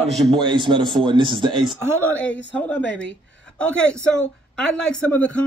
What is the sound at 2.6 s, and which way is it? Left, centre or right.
A woman's voice, centre.